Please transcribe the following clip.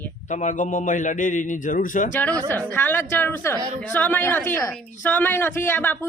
તમારા ગામમાં મહિલા ડેરીની જરૂર છે? જરૂર છે, હાલત જરૂર છે. 6 મહિનાથી આ બાપુ.